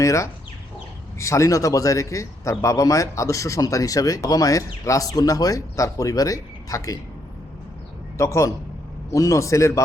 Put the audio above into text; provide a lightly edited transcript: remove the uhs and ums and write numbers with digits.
মেয়েরা শালীনতা বজায় রেখে তার বাবা মায়ের আদর্শ সন্তান হিসাবে বাবা মায়ের রাজকন্যা হয়ে তার পরিবারে থাকে। তখন অন্য ছেলের।